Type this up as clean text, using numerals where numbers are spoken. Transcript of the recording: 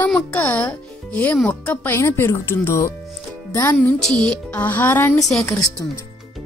మొక్క ఏ మొక్క పైన పెరుగుతుందో దాని నుంచి ఆహారాన్ని సేకరిస్తుంది.